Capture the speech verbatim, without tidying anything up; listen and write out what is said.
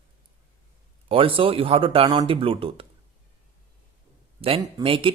Also, you have to turn on the Bluetooth. Then make it.